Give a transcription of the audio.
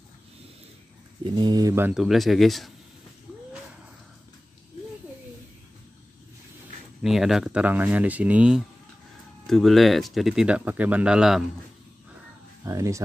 Ini ban tubeless ya guys. Ini ada keterangannya di sini, tubeless, jadi tidak pakai ban dalam. Nah, ini.